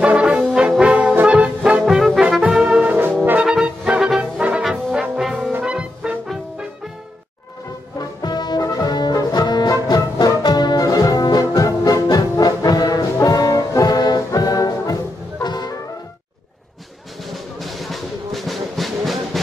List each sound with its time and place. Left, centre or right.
0.0 s brass instrument: centre
1.2 s music: centre
2.4 s brass instrument: centre
2.8 s brass instrument: right
3.4 s music: centre
4.2 s brass instrument: centre
5.6 s music: centre
8.2 s brass instrument: left
8.6 s music: left
9.8 s music: left
15.4 s music: left
17.3 s music: centre